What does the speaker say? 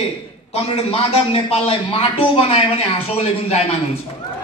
Comrade Madhav नेपाललाई माटो बनायो भने हाँसोले गुन्जायमान हुन्छ।